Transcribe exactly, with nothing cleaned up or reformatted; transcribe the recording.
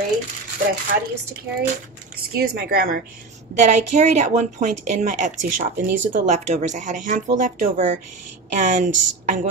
That I had used to carry, excuse my grammar, that I carried at one point in my Etsy shop, and these are the leftovers. I had a handful left over, and I'm going